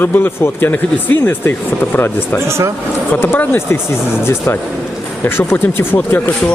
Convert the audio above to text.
Робили фотки, я не хотів. Свій не встиг фотоапарат дістати. Що? Фотоапарат не встиг дістати. Якщо потім ті фотки якось у